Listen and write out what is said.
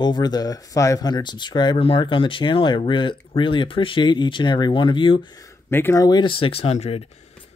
Over the 500 subscriber mark on the channel. I really, really appreciate each and every one of you making our way to 600.